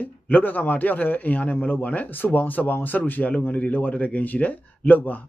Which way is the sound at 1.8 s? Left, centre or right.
Left.